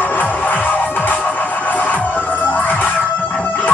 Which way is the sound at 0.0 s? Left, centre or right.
Left.